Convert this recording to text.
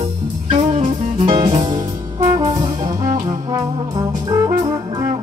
(no speech)